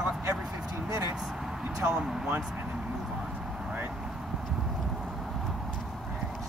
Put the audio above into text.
Every 15 minutes, you tell them once and then you move on, all right?